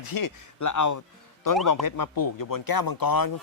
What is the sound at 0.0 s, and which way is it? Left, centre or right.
Speech, left.